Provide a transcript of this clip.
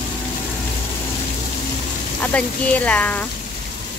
Ở bên kia là.